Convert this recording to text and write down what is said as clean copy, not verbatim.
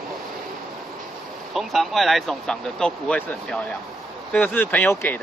通常外来种长得都不会是很漂亮，这个是朋友给的。